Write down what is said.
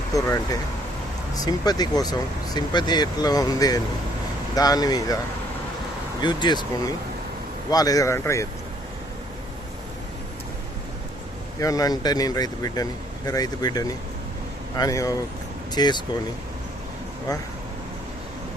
అంటే సింపతి కోసం, సింపతి ఎట్లా ఉంది అని దాని మీద యూజ్ చేసుకొని వాళ్ళు ఎదగడానికి ట్రై చేస్తారు. ఏమన్నా అంటే నేను రైతు బిడ్డని, రైతు బిడ్డని అని చేసుకొని.